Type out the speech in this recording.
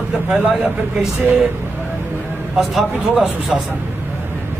फैलाएगा, फिर कैसे स्थापित होगा सुशासन?